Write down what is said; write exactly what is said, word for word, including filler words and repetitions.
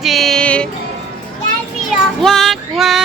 Gelmiyor. Vak vak.